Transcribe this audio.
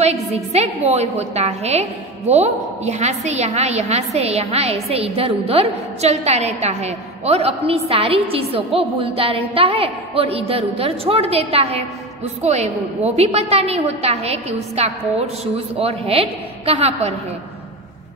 एक zigzag boy होता है वो यहाँ से यहाँ, यहाँ से यहाँ, ऐसे इधर उधर चलता रहता है और अपनी सारी चीज़ों को भूलता रहता है और इधर उधर छोड़ देता है। उसको वो भी पता नहीं होता है कि उसका कोट, शूज़ और हैट कहाँ पर है।